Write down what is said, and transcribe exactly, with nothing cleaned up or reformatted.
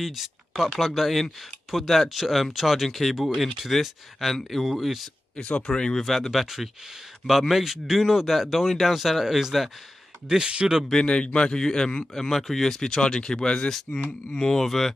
Just plug that in, put that ch um, charging cable into this, and it will, it's, it's operating without the battery. But make do note that the only downside is that this should have been a micro, um, a micro U S B charging cable, as it's more of a